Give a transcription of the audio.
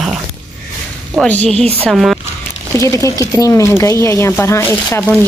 और यही सामान। तो ये देखिए कितनी महंगाई है यहाँ पर। हाँ, एक साबुन।